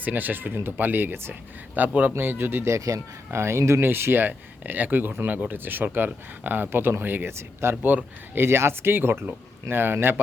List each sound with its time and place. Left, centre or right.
0.0 s speech: right
2.6 s speech: right
3.3 s speech: right
7.3 s speech: right
7.8 s a man's voice: right
8.4 s speech: right